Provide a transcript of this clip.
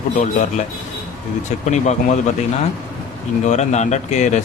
Output volt வரல. இது check பண்ணி பார்க்கும்போது பார்த்தீங்கன்னா இங்கே வர இந்த 100K.